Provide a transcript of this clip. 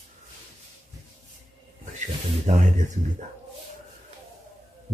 글씨가 좀 이상하게 됐습니다.